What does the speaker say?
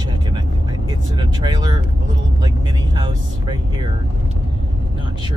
Checking. It's in a trailer, a little like mini house right here. Not sure.